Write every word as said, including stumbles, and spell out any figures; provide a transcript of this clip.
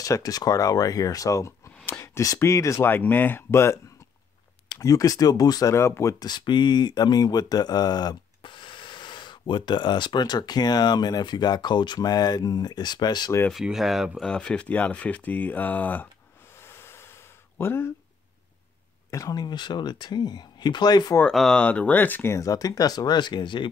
Check this card out right here. So the speed is like, man, but you can still boost that up with the speed. I mean, with the uh, with the uh, Sprinter Kim, and if you got Coach Madden, especially if you have uh, fifty out of fifty. Uh, what is it? It don't even show the team. He played for uh, the Redskins. I think that's the Redskins. Yeah, he